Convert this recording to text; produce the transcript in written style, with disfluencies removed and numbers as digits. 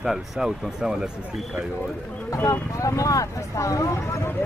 Stali s autom samo da se slikaju ovdje. Pa mladi stalno.